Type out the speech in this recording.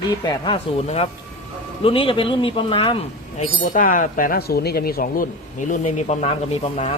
D850 นะครับ รุ่นนี้จะเป็นรุ่นมีปั๊มน้ำไอ้คูโบต้า850 นี่จะมี 2 รุ่น มีรุ่นไม่มีปั๊มน้ำกับมีปั๊มน้ำ